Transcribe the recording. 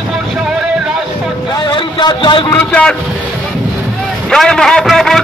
শহরের রাজপথ। জয় হরিচাঁদ, জয় গুরুচাঁদ, জয় মহাপ্রভু।